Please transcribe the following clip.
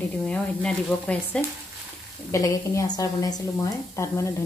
দি দিওঁ। এওঁ সেইদিনা দিব কৈ আছে। বেলেগ এখিনি আচাৰ বনাইছিলোঁ মই, তাত মানে।